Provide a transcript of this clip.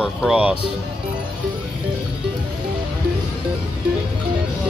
Across.